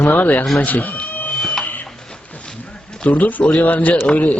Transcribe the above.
Var da yakından çek. Dur dur, oraya varınca öyle.